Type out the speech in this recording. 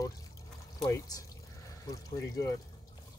Plates work pretty good.